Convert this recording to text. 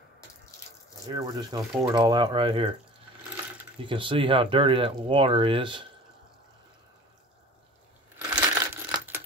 Here we're just going to pour it all out right here. You can see how dirty that water is.